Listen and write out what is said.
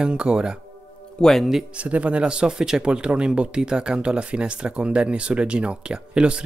Ancora. Wendy sedeva nella soffice poltrona imbottita accanto alla finestra con Danny sulle ginocchia e lo